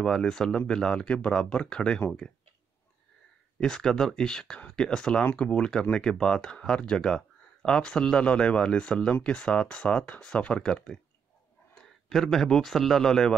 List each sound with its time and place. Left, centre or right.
0.0 s speech: centre
3.5 s speech: centre
12.1 s speech: centre